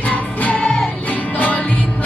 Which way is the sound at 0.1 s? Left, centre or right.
Left.